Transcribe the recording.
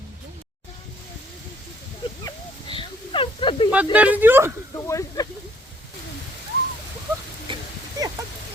Под дождем. Дождь.